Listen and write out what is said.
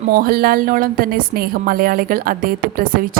മോഹൻലാലിനോളം തന്നെ സ്നേഹം മലയാളികൾ അദ്ദേഹത്തെ പ്രസവിച്ച.